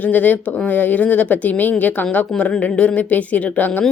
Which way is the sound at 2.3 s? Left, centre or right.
Centre.